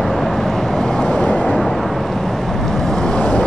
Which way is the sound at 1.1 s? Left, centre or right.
Left.